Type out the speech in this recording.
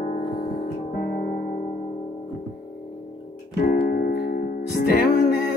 Staring at